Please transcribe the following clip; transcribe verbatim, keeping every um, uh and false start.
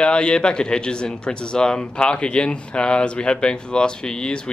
Uh, yeah, back at Hedges in Princes um, Park again, uh, as we have been for the last few years. We